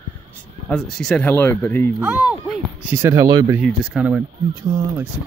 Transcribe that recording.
She said hello, but he. Oh, wait. She said hello, but he just kind of went like.